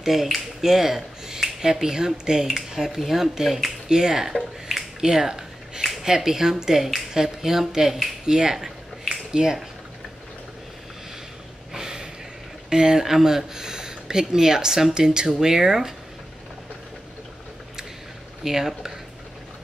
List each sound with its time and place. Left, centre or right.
0.0 s speech: centre
5.0 s speech: centre
11.7 s gasp: centre
12.6 s speech: centre
18.4 s speech: centre